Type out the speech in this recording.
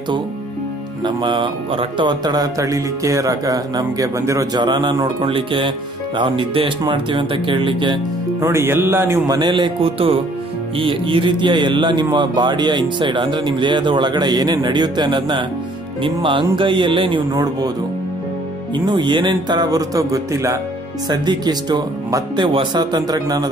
ನಮ್ಮ ರಕ್ತ ಒತ್ತಡ ತಳಿಲಿಕ್ಕೆ, ನಮ್ಗೆ ಬಂದಿರೋ ಜ್ವರನ ನೋಡ್ಕೊಳ್ಲಿಕ್ಕೆ, ನಾವು ನಿದ್ದೆ ಎಷ್ಟು ಮಾಡ್ತೀವಿ ಅಂತ ಕೇಳಲಿಕ್ಕೆ, ನೋಡಿ ಎಲ್ಲ ನೀವು ಮನೇಲೇ ಕೂತು ಈ ರೀತಿಯ ಎಲ್ಲ ನಿಮ್ಮ ಬಾಡಿಯ ಇನ್ಸೈಡ್ ಅಂದ್ರೆ ನಿಮ್ಮ ದೇಹದ ಒಳಗಡೆ ಏನೇನ್ ನಡೆಯುತ್ತೆ ಅನ್ನೋದನ್ನ ನಿಮ್ಮ ಅಂಗೈಯಲ್ಲೇ ನೀವು ನೋಡ್ಬೋದು. ಇನ್ನು ಏನೇನ್ ತರ ಬರುತ್ತೋ ಗೊತ್ತಿಲ್ಲ. ಸದ್ಯಕ್ಕಿಷ್ಟು. ಮತ್ತೆ ಹೊಸ ತಂತ್ರಜ್ಞಾನದ.